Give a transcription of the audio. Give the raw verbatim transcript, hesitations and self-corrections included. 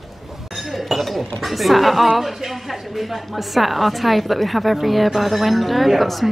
Sat at our, sat at our table that we have every year by the window. We've got some